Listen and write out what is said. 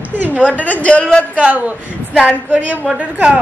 মটনের ঝোল ভাত খাওয়াবো, স্নান করিয়ে মটন খাওয়াবো।